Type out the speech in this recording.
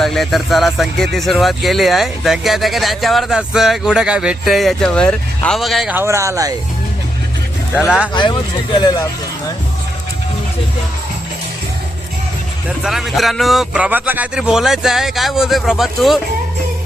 लागले. तर चला, संकेतनी सुरुवात केली आहे. संकेत काय त्याच्यावरच असतं, कुठं काय भेटतंय याच्यावर. हा बघा, एक हावरा आलाय. चला. कायमच भुकेलेला असतो नाही. तर चला मित्रांनो, प्रभातला काहीतरी बोलायचं आहे. काय बोलतोय प्रभात तू?